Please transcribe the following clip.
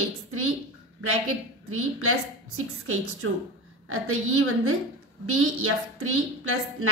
H3 bracket 3 plus 6H2. அடுத்து இ வந்து BF3 plus.